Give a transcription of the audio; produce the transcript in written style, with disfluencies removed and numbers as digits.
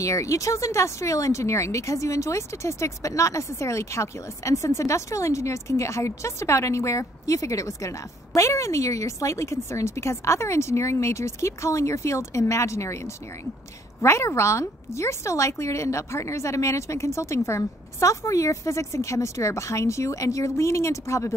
Year, you chose industrial engineering because you enjoy statistics but not necessarily calculus, and since industrial engineers can get hired just about anywhere, you figured it was good enough. Later in the year, you're slightly concerned because other engineering majors keep calling your field imaginary engineering. Right or wrong, you're still likelier to end up partners at a management consulting firm. Sophomore year, physics and chemistry are behind you, and you're leaning into probability.